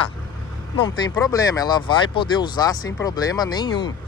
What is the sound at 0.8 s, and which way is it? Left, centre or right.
Speech, centre.